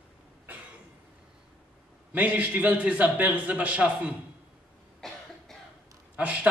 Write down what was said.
מיין נישט די וועלט איז א בערזע באשאפן, א.